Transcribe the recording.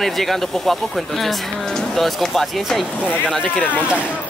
Ir llegando poco a poco, entonces todo es con paciencia y con las ganas de querer montar.